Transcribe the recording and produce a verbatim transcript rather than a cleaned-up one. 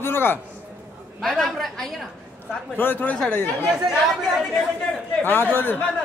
दोनों का। मैम आइए ना। थोड़े थोड़े साइड आइए। हाँ थोड़े।